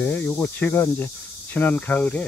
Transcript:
요거 제가 이제 지난 가을에